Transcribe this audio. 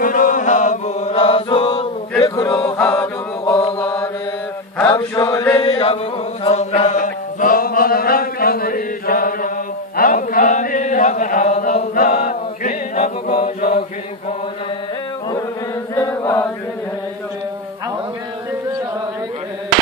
Гьабуразул пикру хадуб гъолареб, гьаб щолияб куцалда зобал ракьал рижараб, гьаб камилаб хӀалалда кинабго жо хьихьулеб, ургъизе вазир гьечӀеб, хӀалкӀезе шарикӀ.